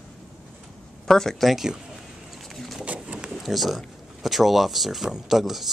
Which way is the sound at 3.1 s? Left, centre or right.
Centre.